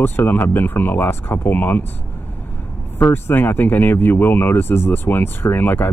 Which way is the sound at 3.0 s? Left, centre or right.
Left.